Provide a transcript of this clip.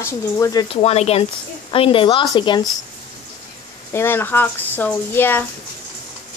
Washington Wizards won against, I mean they lost against the Atlanta Hawks, so yeah.